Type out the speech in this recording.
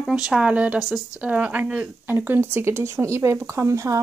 Schale, das ist eine günstige, die ich von eBay bekommen habe.